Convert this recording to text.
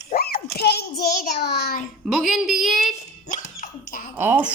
Pencere de var. Bugün değil. Of.